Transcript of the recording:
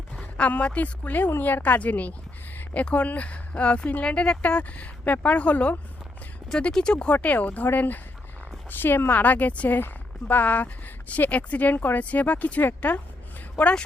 আম্মাতি স্কুলে, উনি আর কাজে নেই। এখন ফিনল্যান্ডের একটা ব্যাপার হলো, যদি কিছু ঘটেও, ধরেন সে মারা গেছে বা সে অ্যাক্সিডেন্ট করেছে বা কিছু একটা, ওরা।